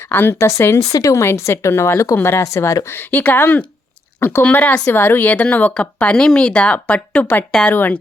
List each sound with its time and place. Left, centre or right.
0.1 s speech: left
4.2 s speech: left
4.5 s a woman's voice: left